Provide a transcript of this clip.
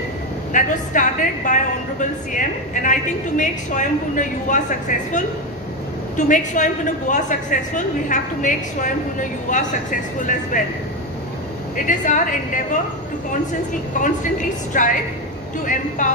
That was started by Honorable CM, and I think to make Swayampurna Yuva successful, to make Swayampurna Goa successful, we have to make Swayampurna Yuva successful as well. It is our endeavor to constantly strive to empower.